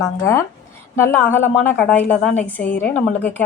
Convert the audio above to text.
நல்ல அகலமான கடாயில் தான் இன்றைக்கி செய்கிறேன். நம்மளுக்கு.